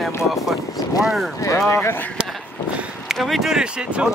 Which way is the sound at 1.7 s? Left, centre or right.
Left.